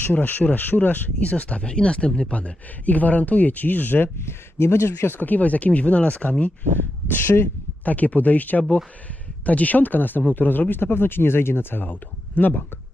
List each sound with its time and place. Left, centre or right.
0.0 s speech: left
4.2 s speech: left
7.1 s speech: left